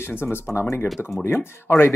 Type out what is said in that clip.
Miss பண்ணாமல் நீங்கள் எடுத்துக்க முடியும். ஆல்ரைட்.